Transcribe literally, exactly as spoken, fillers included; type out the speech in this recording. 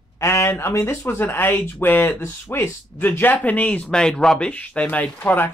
And I mean, this was an age where the Swiss, the Japanese made rubbish. They made products.